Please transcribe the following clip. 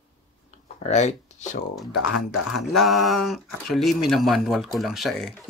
Alright? So, dahan-dahan lang. Actually, minamanual ko lang siya eh.